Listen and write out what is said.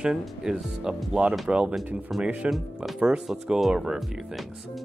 Is a lot of relevant information, but first let's go over a few things.